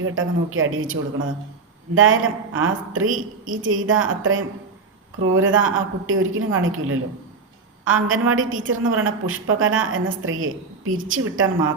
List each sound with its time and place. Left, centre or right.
0.0 s a woman's voice: right